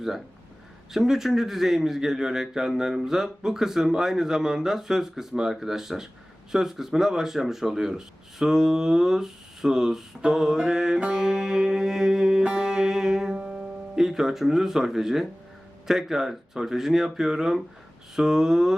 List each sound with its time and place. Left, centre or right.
0.9 s speech: centre
13.3 s music: right
13.9 s speech: centre